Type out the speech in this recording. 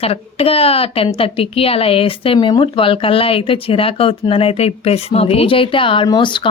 కరెక్ట్గా 10:30కి అలా వేస్తే మేము 12 కల్లా అయితే చిరాకు అవుతుందని అయితే ఇప్పేసింది. మా పూజ అయితే ఆల్మోస్ట్.